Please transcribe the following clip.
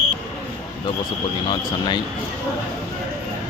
இந்த பஸ்ஸு பார்த்தீங்கன்னா சென்னை.